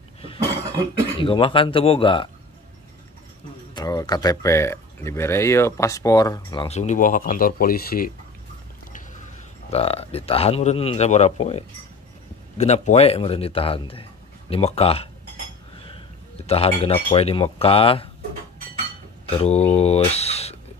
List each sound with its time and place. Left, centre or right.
1.2 s speech: centre
3.7 s speech: centre; by 8.1 s left
9.7 s speech: left
16.4 s speech: left
19.2 s speech: left